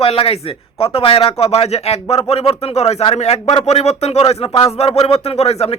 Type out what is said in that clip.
Coil লাগাইছে। কত ভাইয়েরা কয় ভাই যে একবার পরিবর্তন করা হয়েছে, আর আমি একবার পরিবর্তন করা হয়েছে না পাঁচবার পরিবর্তন করা হয়েছে, আপনি।